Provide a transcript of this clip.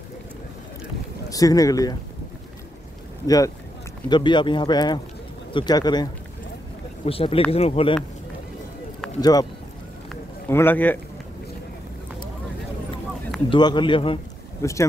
सीखने के लिए। या जब भी आप यहाँ पे आएँ तो क्या करें, उस एप्लीकेशन को खोलें। जब आप उमरा के दुआ कर लिया हो उस टाइम।